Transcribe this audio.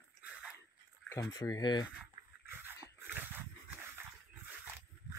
Come through here.